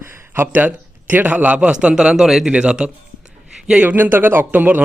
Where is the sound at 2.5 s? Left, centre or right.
Right.